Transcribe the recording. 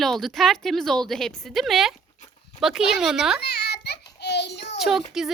Oldu. Tertemiz oldu hepsi, değil mi? Bakayım ona. Adı Eylül. Çok güzel.